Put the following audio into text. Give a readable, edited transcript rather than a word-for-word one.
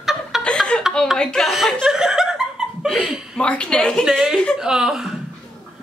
Oh my gosh. Mark Nay. Oh.